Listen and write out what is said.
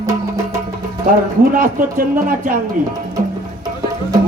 कारण गुण असतो चंदनाच्या अंगी.